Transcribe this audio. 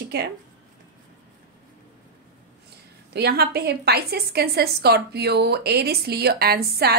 ठीक है, तो यहाँ पे है Pisces, Cancer, Scorpio, Aries, Leo and